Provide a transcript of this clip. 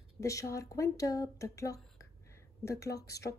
The shark went up the clock. The clock struck.